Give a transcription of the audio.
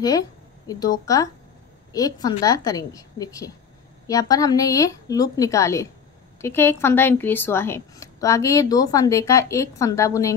ये दो का एक फंदा करेंगे। देखिए यहाँ पर हमने ये लूप निकाले, ठीक है, एक फंदा इंक्रीज हुआ है। तो आगे ये दो फंदे का एक फंदा बुनेंगे।